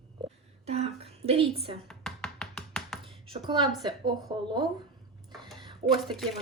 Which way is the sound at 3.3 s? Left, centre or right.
Centre.